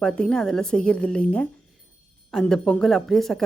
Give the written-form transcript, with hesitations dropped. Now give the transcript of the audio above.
பார்த்திங்கன்னா அதெல்லாம் செய்கிறது இல்லைங்க. அந்த பொங்கல் அப்படியே சக்கரை.